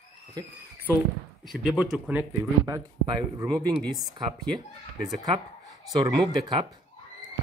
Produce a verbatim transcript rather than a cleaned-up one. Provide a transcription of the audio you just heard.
Okay, so you should be able to connect the urine bag by removing this cap here. There's a cap, so remove the cap.